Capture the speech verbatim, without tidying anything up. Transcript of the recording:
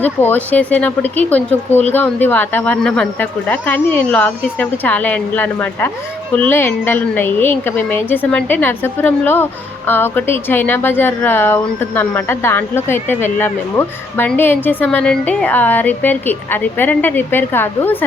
Post చేసేటప్పటికి కొంచెం కూల్గా ఉంది వాతావరణం అంతా కూడా. కానీ నేను లాగ్ తీసినప్పుడు చాలా ఎండలు అనమాట, ఫుల్ ఎండలు ఉన్నాయి. ఇంకా మేము ఏం చేసామంటే నరసాపురంలో ఒకటి చైనా బజార్ ఉంటుందన్నమాట, దాంట్లోకి అయితే వెళ్ళాం మేము. బండి ఏం చేసామనంటే రిపేర్కి, ఆ రిపేర్ అంటే రిపేర్ కాదు.